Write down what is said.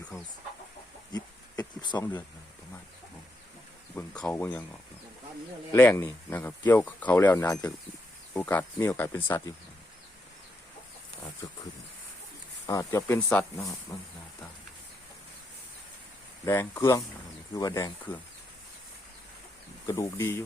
เข้า 21 22 เดือนนะครับประมาณ เบิ่งเขาเบิ่งหยังออกเนาะ แรงนี่นะครับ เกี่ยวเขาแล้วน่าจะ มีโอกาสเป็นสัตว์อยู่นะครับ อาจจะขึ้น อาจจะเป็นสัตว์นะครับ เบิ่งหน้าตา แดงเครื่องนะครับ นี่คือว่าแดงเครื่อง กระดูกดีอยู่